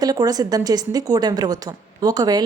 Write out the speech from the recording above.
కూడా సిద్ధం చేసింది కూటమి ప్రభుత్వం. ఒకవేళ.